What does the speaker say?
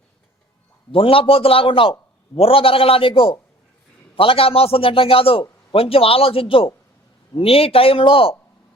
దున్నపోతులాగున్నావు, బుర్ర పెరగలా నీకు. తలకాయ మాంసం తినడం కాదు, కొంచెం ఆలోచించు. నీ టైంలో.